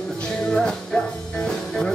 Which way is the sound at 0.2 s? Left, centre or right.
Centre.